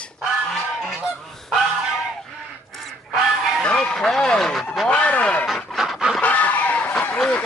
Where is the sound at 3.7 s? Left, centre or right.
Left.